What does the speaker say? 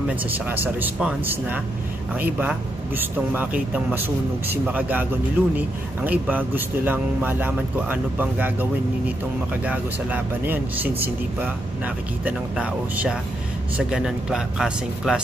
At saka sa response na ang iba gustong makitang masunog si Makagago ni Loonie, ang iba gusto lang malaman ko ano bang gagawin ni nitong Makagago sa laban na yun since hindi pa nakikita ng tao siya sa ganan klaseng.